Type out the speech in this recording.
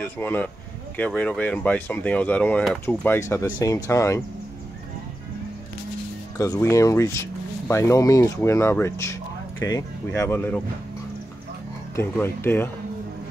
Just want to get rid of it and buy something else. I don't want to have two bikes at the same time because we ain't rich. By no means we're not rich. Okay, we have a little thing right there.